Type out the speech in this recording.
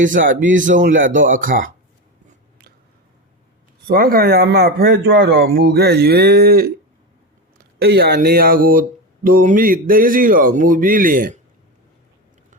စ္စပြီးဆုံးလတ်သောအခါ ဆွမ်းခံရာမှဖဲကြွတော်မူခဲ့၍ အိပ်ရာနေရာကို သိုမိသိမ်းဆည်းတော်မူပြီးလျှင်။